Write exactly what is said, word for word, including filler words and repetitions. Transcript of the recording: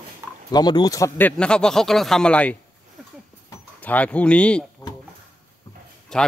เรามาดูช็อตเด็ดนะครับ ว่าเขากำลังทำอะไร ชายผู้นี้ ชาย